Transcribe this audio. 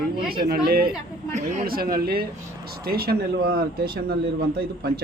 ವೈಹುಣಸೆನಹಳ್ಳಿ ಸ್ಟೇಷನ್ನಲ್ಲಿರುವಂಥ ಇದು.